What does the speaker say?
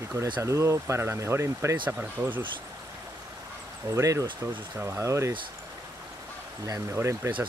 Y con el saludo para la mejor empresa, para todos sus obreros, todos sus trabajadores, la mejor empresa.